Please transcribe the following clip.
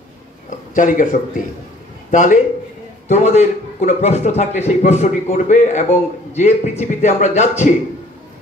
চালিকা শক্তি। তাহলে তোমাদের কোনো প্রশ্ন থাকলে সেই প্রশ্নটি করবে, এবং যে পৃথিবীতে আমরা যাচ্ছি।